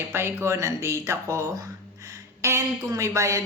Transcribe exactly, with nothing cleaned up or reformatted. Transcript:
Wifi ko, ng data ko. And kung may bayad.